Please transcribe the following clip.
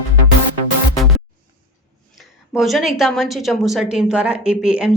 બહુજન એકતા મંચ જંબુસર ટીમ દ્વારા એપીએમ.